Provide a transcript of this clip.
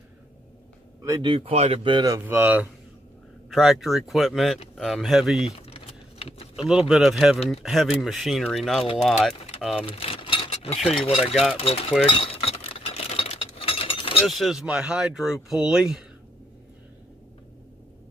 They do quite a bit of tractor equipment, heavy, a little bit of heavy, heavy machinery, not a lot. I'll show you what I got real quick. This is my hydro pulley.